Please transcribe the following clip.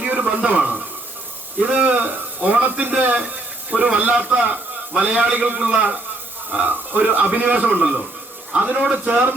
വലിയൊരു ബന്ധമാണ് ഇത്. ഓണത്തിന്റെ ഒരു വല്ലാത്ത മലയാളികൾക്കുള്ള ഒരു അഭിനിവേശമുണ്ടല്ലോ, അതിനോട് ചേർന്ന്.